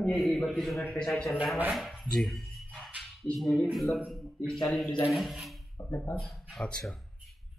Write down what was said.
ये 3200 पेशाई चल रहा है हमारा। जी। इसमें भी मतलब 30-40 डिज़ाइन है अपने पास। अच्छा।